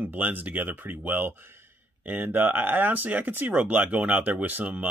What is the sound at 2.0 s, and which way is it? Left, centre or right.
Speech, right.